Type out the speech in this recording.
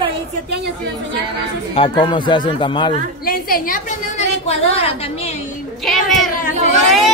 17 años te iba a enseñar a cómo se hace un tamal. Le enseñé a prender una licuadora también. ¡Qué vergüenza!